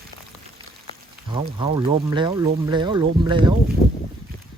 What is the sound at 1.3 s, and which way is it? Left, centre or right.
Speech, centre.